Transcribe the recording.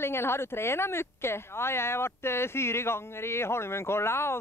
Har du tränat mycket? Ja, jag har varit fyra gånger i Holmenkolla.